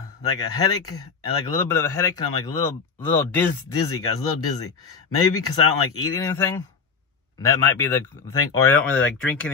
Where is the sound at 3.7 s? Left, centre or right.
Left.